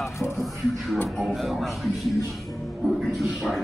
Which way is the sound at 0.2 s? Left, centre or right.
Centre.